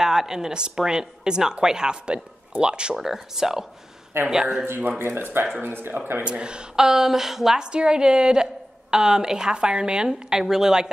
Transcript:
That, and then a sprint is not quite half, but a lot shorter. So. And where do you want to be in that spectrum this upcoming year? Last year I did a half Ironman. I really like